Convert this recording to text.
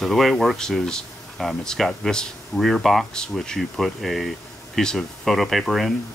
So the way it works is it's got this rear box which you put a piece of photo paper in.